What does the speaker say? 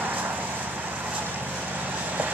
(no speech)